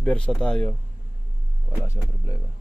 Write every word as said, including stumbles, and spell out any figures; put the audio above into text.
Versa tayo, wala siyang problema.